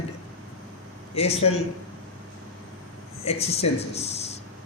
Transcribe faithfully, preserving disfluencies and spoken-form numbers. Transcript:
Astral existences.